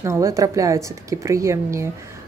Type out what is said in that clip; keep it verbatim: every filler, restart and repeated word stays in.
Але трапляються такі приємні.